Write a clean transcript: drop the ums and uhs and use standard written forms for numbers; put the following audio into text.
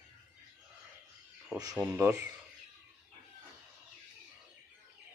খুব সুন্দর।